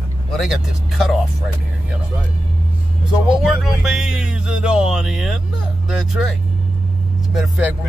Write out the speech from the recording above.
Well, they got this cutoff right here, you know. That's right. So what we're going to be is it on in. That's right. As a matter of fact, we're